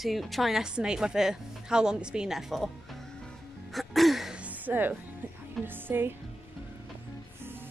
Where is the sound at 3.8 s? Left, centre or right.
Centre.